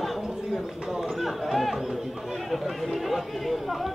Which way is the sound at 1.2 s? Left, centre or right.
Centre.